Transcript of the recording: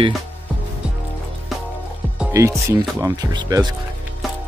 18 kilometers basically.